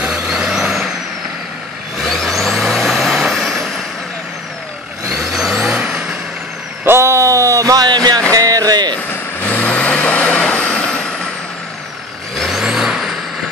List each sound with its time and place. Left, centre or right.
0.0 s vehicle: centre
2.0 s vehicle: centre
5.1 s vehicle: centre
5.8 s vehicle: centre
6.8 s a sound: right
8.3 s a sound: right
9.1 s vehicle: left
12.4 s vehicle: centre